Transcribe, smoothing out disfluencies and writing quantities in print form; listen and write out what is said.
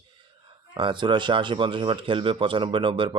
84 80 50 over খেলবে, 95 90-এর।